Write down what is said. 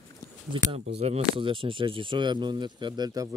Witam, pozdrawiam serdecznie, cześć i czołem, Blondetka Delta.